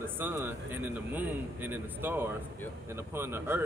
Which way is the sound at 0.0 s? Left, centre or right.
Centre.